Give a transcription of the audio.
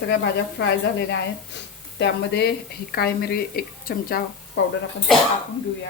सगळ्या भाज्या फ्राय झालेल्या आहेत. त्यामध्ये ही काळी मिरी 1 चमचा पावडर आपण टाकून घेऊया.